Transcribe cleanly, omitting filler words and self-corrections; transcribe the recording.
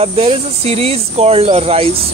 There is a series called Rise.